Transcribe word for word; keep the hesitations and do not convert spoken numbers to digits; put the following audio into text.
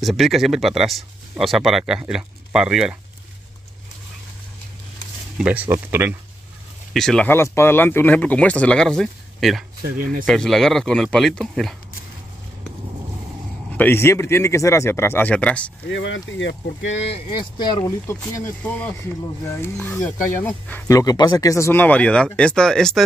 Se pica siempre para atrás. O sea, para acá, mira, para arriba, mira. ¿Ves? La truena. Y si la jalas para adelante, un ejemplo como esta, se la agarras así, mira. Se viene. Pero si la agarras con el palito, mira. Y siempre tiene que ser hacia atrás, hacia atrás. Oye, Vagante, ¿y por qué este arbolito tiene todas y los de ahí y acá ya no? Lo que pasa es que esta es una variedad. Esta, esta.